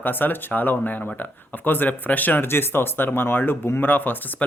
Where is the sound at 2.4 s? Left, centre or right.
Left.